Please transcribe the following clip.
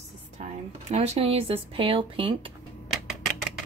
This time. And I'm just going to use this pale pink.